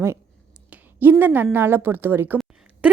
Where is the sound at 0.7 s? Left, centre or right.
Centre.